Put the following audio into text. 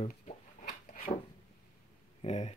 Yeah.